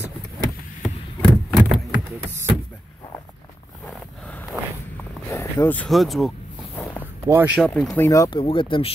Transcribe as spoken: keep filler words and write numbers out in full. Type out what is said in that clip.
Those hoods will wash up and clean up, and we'll get them.